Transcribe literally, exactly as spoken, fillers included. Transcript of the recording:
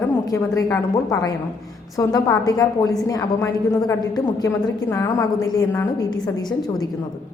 മുഖ്യമന്ത്രിയെ കാണുമ്പോൾ പറയണം. സ്വന്തം പാർട്ടിക്കാർ പോലീസിനെ അപമാനിക്കുന്നത് കണ്ടിട്ട് മുഖ്യമന്ത്രിക്ക് നാണമാകുന്നില്ലേ എന്നാണ് വി ഡി സതീശൻ ചോദിക്കുന്നത്.